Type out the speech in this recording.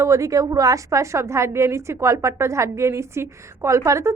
ওদিকে পুরো আশপাশ সব ঝাড় দিয়ে নিচ্ছি, কলপাটটা ঝাড় দিয়ে নিচ্ছি। কলপারে তো।